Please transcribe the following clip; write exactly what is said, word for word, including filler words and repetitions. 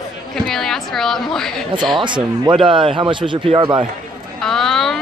Couldn't really ask for a lot more. That's awesome. What? Uh, how much was your P R by? Um,